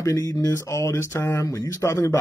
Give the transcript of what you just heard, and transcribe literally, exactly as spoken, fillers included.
Been eating this all this time. When you start thinking about